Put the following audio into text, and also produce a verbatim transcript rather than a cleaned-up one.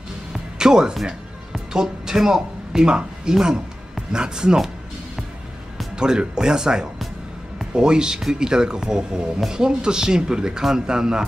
今日はですね、とっても今今の夏の取れるお野菜を美味しくいただく方法を、もうほんとシンプルで簡単な。